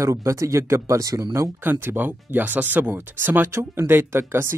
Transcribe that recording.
ሊሰሩበት ይገባል ሲሉም ነው ከንቲባው ያሳሰቡት። ስማቸው እንዳይጠቀስ።